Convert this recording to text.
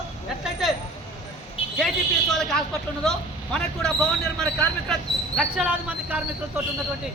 ఎట్లయితే కేజీపీఎస్ వాళ్ళకి హాస్పిటల్ ఉన్నదో మనకు కూడా భవన నిర్మాణ కార్మికులకు లక్షలాది మంది కార్మికులతో ఉన్నటువంటి.